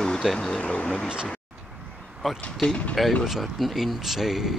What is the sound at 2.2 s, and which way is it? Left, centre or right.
Speech, centre.